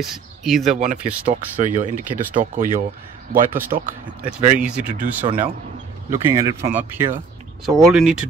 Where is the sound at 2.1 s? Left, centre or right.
Centre.